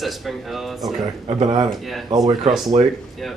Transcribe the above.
At Spring Hill. Okay, I've been on it. Yeah. All the way across the lake? Yeah.